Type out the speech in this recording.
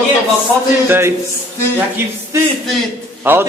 Nie, bo po tym... Tej. Jaki wstyd! A.